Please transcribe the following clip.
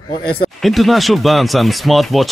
और ऐसा International brands and smartwatch.